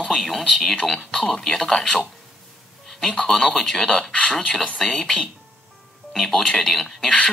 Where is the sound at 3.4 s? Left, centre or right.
Centre.